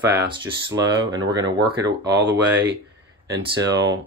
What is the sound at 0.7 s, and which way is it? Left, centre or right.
Speech, centre.